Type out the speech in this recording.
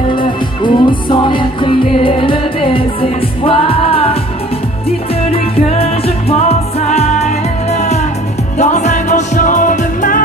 Où s'en vient crier le désespoir. Dites-lui que je pense à elle dans un grand champ de.